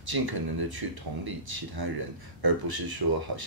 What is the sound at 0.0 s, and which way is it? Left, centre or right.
Speech, right.